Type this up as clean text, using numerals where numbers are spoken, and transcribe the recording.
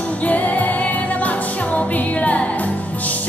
Nie dbać o bilet.